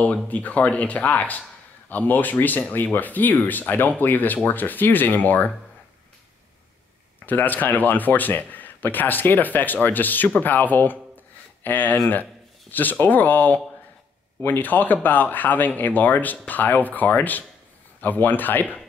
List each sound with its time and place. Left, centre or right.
0.0 s a man's voice: left
7.2 s a man's voice: left
13.0 s a man's voice: left